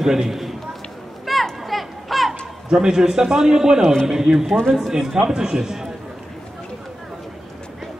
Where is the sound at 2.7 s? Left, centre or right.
Centre.